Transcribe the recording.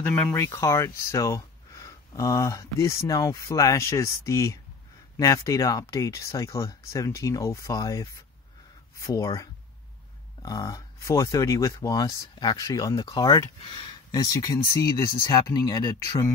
The memory card, so this now flashes the NavData update cycle 1705 for 430 with WAS actually on the card. As you can see, this is happening at a